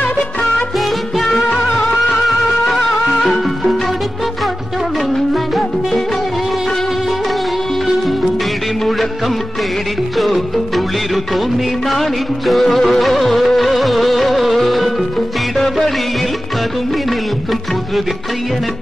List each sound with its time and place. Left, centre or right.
0.0 s music of bollywood: left
0.7 s music: centre
1.7 s music: left
2.0 s music: centre
5.1 s music: centre
10.1 s music: centre
11.3 s music of bollywood: centre
15.5 s music: centre
16.9 s music: centre